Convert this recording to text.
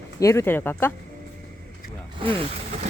얘로 데려갈까? 응.